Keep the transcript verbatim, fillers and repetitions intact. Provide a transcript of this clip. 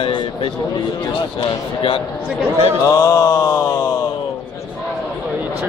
I basically just uh, forgot. Oh.